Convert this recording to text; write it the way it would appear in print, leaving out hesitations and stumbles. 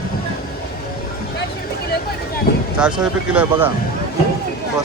400 रुपये किलो आहे बघा.